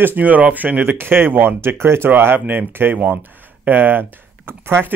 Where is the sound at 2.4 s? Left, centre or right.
Right.